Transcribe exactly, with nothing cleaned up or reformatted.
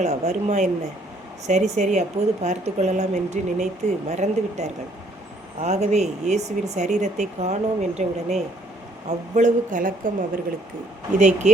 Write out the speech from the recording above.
வருமா என்ன? சரி சரி, அப்போது பார்த்து கொள்ளலாம் என்று நினைத்து மறந்து விட்டார்கள். ஆகவே இயேசுவின் சரீரத்தை காணோம் என்ற உடனே அவ்வளவு கலக்கம் அவர்களுக்கு. இதை.